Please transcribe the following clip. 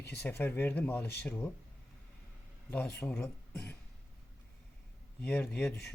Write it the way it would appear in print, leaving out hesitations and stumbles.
İki sefer verdim, alışır o. Daha sonra yer diye düşünüyorum.